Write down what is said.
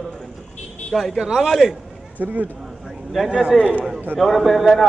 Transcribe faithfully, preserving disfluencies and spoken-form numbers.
ఇక ఇక రావాలి. దయచేసి ఎవరి పేర్లైనా.